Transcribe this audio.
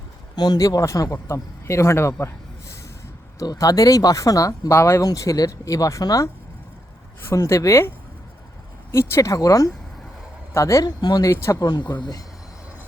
মন দিয়ে পড়াশোনা করতাম, এরকম একটা ব্যাপার। তো তাদের এই বাসনা, বাবা এবং ছেলের এই বাসনা শুনতে পেয়ে ইচ্ছে ঠাকুরন তাদের মনের ইচ্ছা পূরণ করবে।